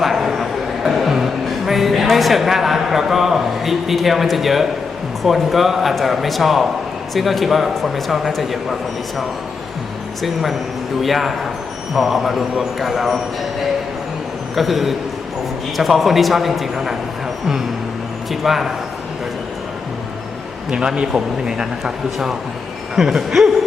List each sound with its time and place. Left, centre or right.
0.0 s a sound: centre
5.2 s speech: centre
11.0 s speech: centre
14.5 s speech: centre
18.3 s speech: centre
20.7 s speech: centre